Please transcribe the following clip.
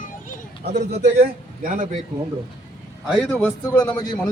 ಅದರ ಜೊತೆಗೆ ಜ್ಞಾನ ಬೇಕು ಅಂದ್ರು. ಐದು ವಸ್ತುಗಳು ನಮಗೆ ಈ.